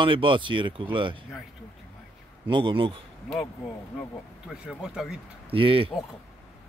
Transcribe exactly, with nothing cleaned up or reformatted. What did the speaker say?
Ne baci, rekao, gledaj. Ja to ti majke. Mnogo, mnogo. Mnogo, mnogo. To je sramota vidjeti. Je. Oko.